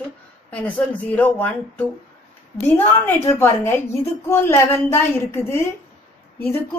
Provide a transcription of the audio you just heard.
2 -1 0 1 2. Denominator பாருங்க, இதுக்கும் 11 தான் இருக்குது, இதுக்கும்.